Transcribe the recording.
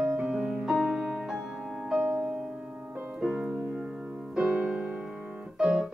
(no speech)